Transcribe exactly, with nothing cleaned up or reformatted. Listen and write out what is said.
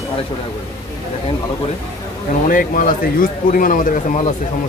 আড়াইশো টাকা করে। দেখেন ভালো করে, এখানে অনেক মাল আছে, ইউজ পরিমাণ আমাদের কাছে মাল আছে, সমস্যা।